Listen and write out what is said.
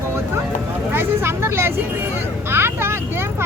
పోవద్దు. దయచేసి అందరు లేచి ఆట గేమ్.